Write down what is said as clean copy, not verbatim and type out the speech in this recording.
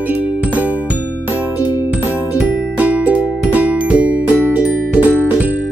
(no speech)